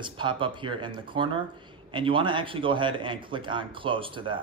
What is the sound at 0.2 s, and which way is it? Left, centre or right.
A man's voice, centre.